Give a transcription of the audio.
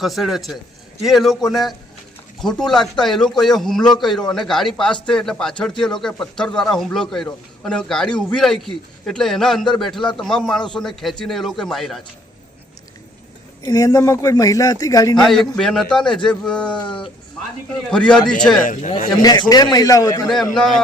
ખસેડે છે. એ લોકોને ખોટું લાગતા એ લોકોએ હુમલો કર્યો અને ગાડી પાસ થઈ એટલે પાછળથી એ લોકોએ પથ્થર દ્વારા હુમલો કર્યો અને ગાડી ઊભી રાખી એટલે એના અંદર બેઠેલા તમામ માણસોને ખેંચીને એ લોકોએ માર્યા છે. એની અંદરમાં કોઈ મહિલા હતી ગાડીની? હા, એક બેન હતા ને જે ફરિયાદી છે, એમની બે મહિલાઓ હતી. અને એમના.